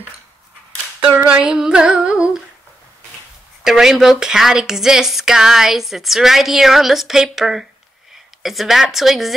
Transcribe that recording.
The rainbow. The rainbow cat exists, guys. It's right here on this paper. It's about to exist.